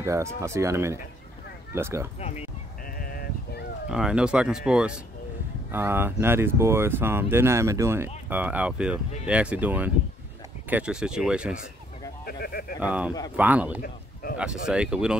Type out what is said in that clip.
Guys, I'll see you in a minute. Let's go. All right, No Slackin Sports. Now these boys, they're not even doing outfield. They're actually doing catcher situations. Finally, I should say, because we don't